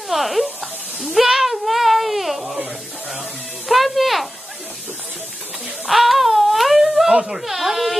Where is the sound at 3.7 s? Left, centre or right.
Centre.